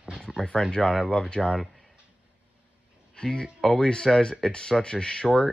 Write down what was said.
My friend John, I love John. He always says it's such a short